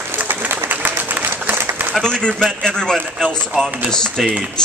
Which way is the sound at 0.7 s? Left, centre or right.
Right.